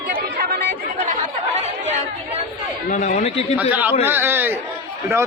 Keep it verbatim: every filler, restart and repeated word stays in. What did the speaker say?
পিঠা বানায় যদি বলে হাতে বানায় কিনে আনছে। না না, অনেকে কিন্তু এটা করে। আচ্ছা আপনার এই এটা।